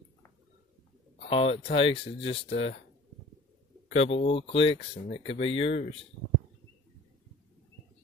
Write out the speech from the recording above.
All it takes is just a couple little clicks and it could be yours.